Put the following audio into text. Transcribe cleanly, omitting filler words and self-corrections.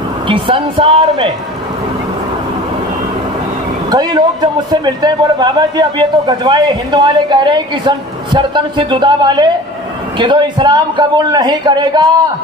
कि संसार में कई लोग जब मुझसे मिलते हैं, बोले बाबा जी अब ये तो गजवाए हिंद वाले कह रहे हैं कि सरतन से जुदा वाले कि तो इस्लाम कबूल नहीं करेगा।